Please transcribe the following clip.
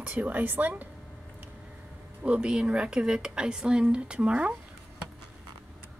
To Iceland. We'll be in Reykjavik, Iceland tomorrow.